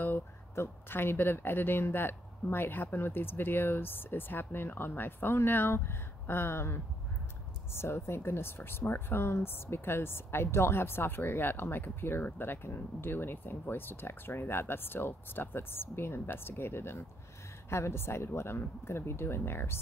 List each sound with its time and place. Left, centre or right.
0.0 s a woman's voice: left